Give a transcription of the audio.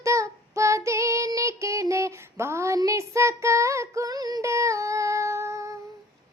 తప్ప దేనికినే బానిస కాకుండా.